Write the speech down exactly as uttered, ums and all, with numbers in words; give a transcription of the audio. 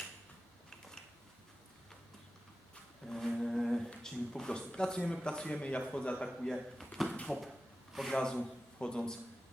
Yy, czyli po prostu pracujemy, pracujemy, ja wchodzę, atakuję, hop, od razu wchodząc.